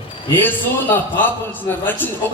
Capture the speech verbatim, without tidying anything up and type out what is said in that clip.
యేసు నా పాపం నుంచి నన్ను రక్షించి.